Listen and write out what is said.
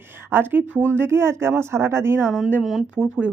আজকে ফুল দেখেই আজকে আমার সারাটা দিন আনন্দে মন ফুরফুরে।